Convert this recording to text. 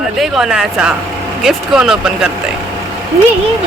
Birthday कोणाचा? Gift कोण open करतंय?